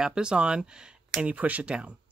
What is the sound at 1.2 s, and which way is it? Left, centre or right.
Speech, right.